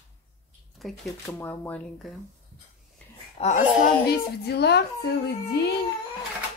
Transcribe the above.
Кокетка моя маленькая. А Аслан весь в делах целый день.